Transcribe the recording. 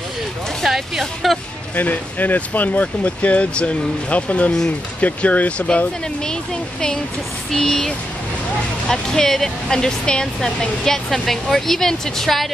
That's how I feel. And it's fun working with kids and helping them get curious about. It's an amazing thing to see a kid understand something, get something, or even to try to.